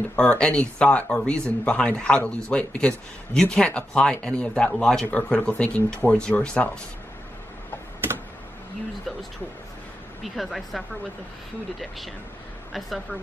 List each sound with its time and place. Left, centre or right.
0.1 s speech: centre
10.2 s speech: centre